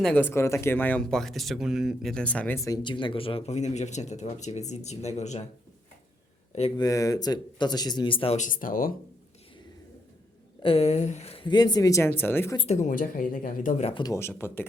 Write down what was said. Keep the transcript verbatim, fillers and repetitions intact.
Dziwnego, skoro takie mają płachty, szczególnie ten samiec, to nic dziwnego, że powinny być obcięte te łapcie, więc nic dziwnego, że jakby co, to, co się z nimi stało, się stało. Yy, więc nie wiedziałem co. No i w końcu tego młodziaka jednego ja mówię, dobra, podłożę pod te.